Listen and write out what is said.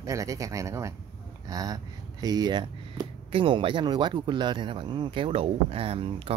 Đây là cái card này nè các bạn. Thì cái nguồn 750W của cooler thì nó vẫn kéo đủ. Con.